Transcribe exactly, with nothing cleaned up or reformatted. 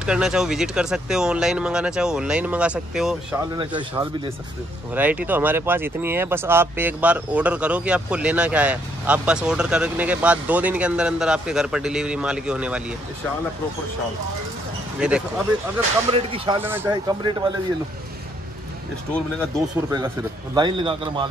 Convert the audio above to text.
करना चाहो विजिट कर सकते हो, ऑनलाइन मंगाना चाहो ऑनलाइन मंगा सकते हो। शाल लेना चाहे शाल भी ले सकते हो। वैरायटी तो हमारे पास इतनी है, बस आप एक बार ऑर्डर करो कि आपको लेना क्या है। आप बस ऑर्डर करने के बाद दो दिन के अंदर अंदर आपके घर पर डिलीवरी माल की होने वाली है। ये शाल है, प्रॉपर शाल। ये देखो, अब अगर कम रेट की शाल लेना चाहे, कम रेट वाले भी ये लो, ये स्टोर मिलेगा दो सौ रुपये का सिर्फ, लाइन लगाकर माल।